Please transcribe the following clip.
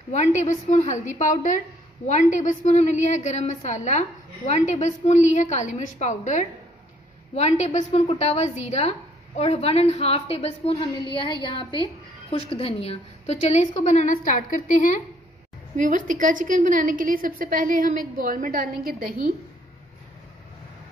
1 tablespoon हल्दी powder, 1 tablespoon हमने लिया है गरम मसाला, 1 टेबलस्पून ली है काली मिर्च पाउडर, 1 टेबलस्पून कुटा हुआ ज़ीरा और 1.5 टेबलस्पून हमने लिया है यहाँ पे खुश्क धनिया। तो चलें इसको बनाना स्टार्ट करते हैं। व्यूअर्स, टिक्का चिकन बनाने के लिए सबसे पहले हम एक बॉल में डालेंगे दही।